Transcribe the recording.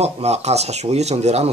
مع قاصحة شوية تنديرها.